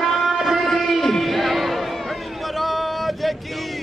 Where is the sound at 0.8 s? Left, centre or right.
Centre.